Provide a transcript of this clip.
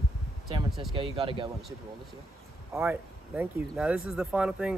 San Francisco, you got to go win a Super Bowl this year. All right, thank you. Now this is the final thing.